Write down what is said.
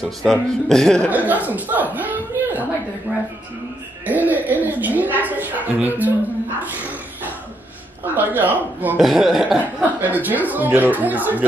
Some stuff. They got some stuff. Hell yeah. I like that graphic tees. And their jeans and shit like that too. I'm like, yeah, I'm going. And the jeans are like $26.